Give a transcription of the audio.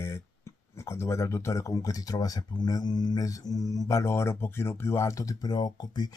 Quando vai dal dottore comunque ti trova sempre un valore un pochino più alto, ti preoccupi.